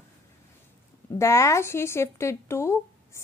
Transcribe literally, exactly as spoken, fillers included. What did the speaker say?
Dash he shifted to.